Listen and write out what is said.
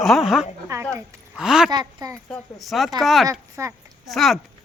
हा हा. आठ आहेत. आठ? सात, सात. सात का आठ? सात, सात. सात.